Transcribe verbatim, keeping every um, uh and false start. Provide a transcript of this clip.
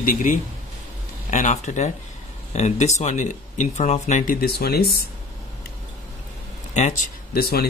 Degree, and after that uh, this one in front of ninety, this one is H, this one.